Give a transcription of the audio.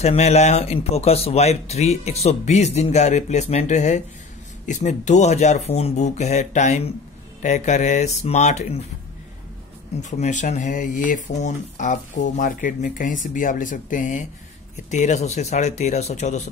मैं लाया हूँ इनफोकस वाइब 3, 120 दिन का रिप्लेसमेंट है। इसमें 2000 फ़ोन बुक है, टाइम ट्रैकर है, स्मार्ट इंफॉर्मेशन है। ये फ़ोन आपको मार्केट में कहीं से भी आप ले सकते हैं। ये 1300 से 1350, 1400।